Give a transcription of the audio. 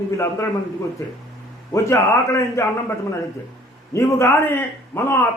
వీళ్ళందరూ మన ఇంటికి వచ్చి ఆకలి అయింది అన్నం పెట్టమని అడిగితే, నీవు కానీ మనం.